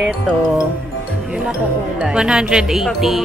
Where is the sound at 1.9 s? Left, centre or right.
Right; by 3.2 s centre.